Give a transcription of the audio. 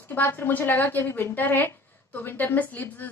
उसके बाद फिर मुझे लगा कि अभी विंटर है तो विंटर में स्लीव्स।